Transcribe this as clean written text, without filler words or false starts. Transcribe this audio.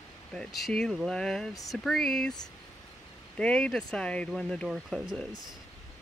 But she loves the breeze. They decide when the door closes.